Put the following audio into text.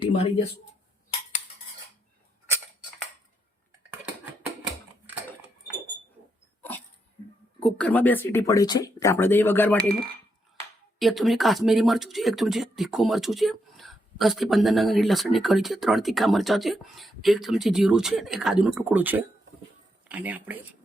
મારી દઈશું. કુકરમાં બે સીટી પડે છે. તે આપણે દહીં વઘાર માટેનું એક ચમચી કાશ્મીરી મરચું છે, એક ચમચી તીખું મરચું છે, 10થી 15 નંગની લસણની કળી છે, 3 તીખા મરચાં છે, એક ચમચી જીરું છે, એક આદુનો ટુકડો છે. અને આપણે